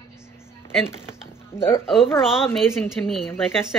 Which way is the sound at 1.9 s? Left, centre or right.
Centre.